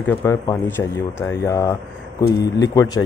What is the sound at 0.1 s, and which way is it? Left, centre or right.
Speech, centre.